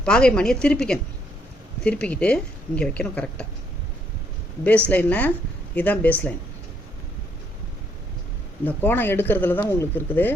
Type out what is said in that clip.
பாகைமானியை திருப்பிக்கணும். திருப்பிக்கிட்டு இங்கே வைக்கணும் கரெக்டாக. பேஸ் லைனில் இதுதான் பேஸ் லைன். இந்த கோணம் எடுக்கிறதுல தான் உங்களுக்கு இருக்குது.